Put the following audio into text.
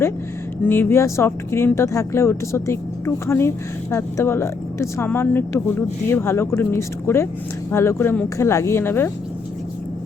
Nivea soft ক্রিমটা থাকলে ওটার সাথে একটুখানি রাত্রেবেলা একটু সামান্য একটু হলুদ দিয়ে ভালো করে মিক্সড করে ভালো করে মুখে লাগিয়ে নেবে।